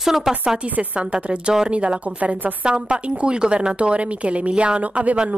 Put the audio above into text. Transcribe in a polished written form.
Sono passati 63 giorni dalla conferenza stampa in cui il governatore Michele Emiliano aveva annunciato